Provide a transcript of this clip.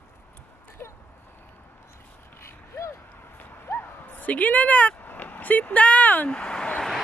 Sige na, nak. Sit down.